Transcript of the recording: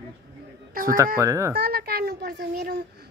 सुताक परेर? तल काट्नुपर्छ मेरो।